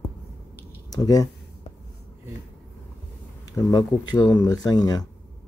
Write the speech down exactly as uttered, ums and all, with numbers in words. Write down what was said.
오케이? 예. 그럼 막꼭지각은 몇 쌍이냐?